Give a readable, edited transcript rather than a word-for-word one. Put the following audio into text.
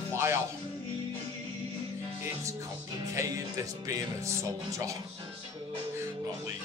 Fire. It's complicated, this being a soldier. Not least.